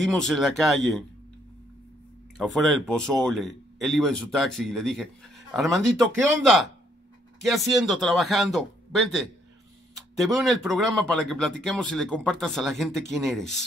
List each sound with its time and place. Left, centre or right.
0.0 s speech: centre
2.3 s speech: centre